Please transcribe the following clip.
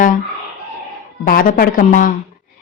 బాధపడకమ్మా.